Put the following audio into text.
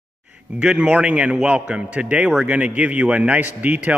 Good morning and welcome. Today we're going to give you a nice detailed